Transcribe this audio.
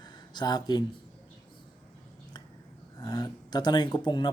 Sa akin. Tatanungin ko pong.